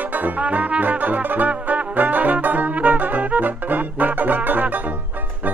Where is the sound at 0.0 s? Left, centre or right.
Right.